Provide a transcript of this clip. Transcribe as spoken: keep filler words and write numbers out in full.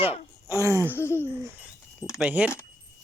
ไปเฮ็ด